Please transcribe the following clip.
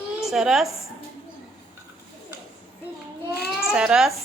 સરસ સરસ.